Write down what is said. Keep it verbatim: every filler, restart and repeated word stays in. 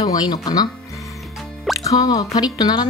方がいいのかな。皮はパリッとなら